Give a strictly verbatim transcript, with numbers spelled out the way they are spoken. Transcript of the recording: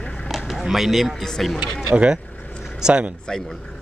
My name is Simon. Okay. Simon. Simon.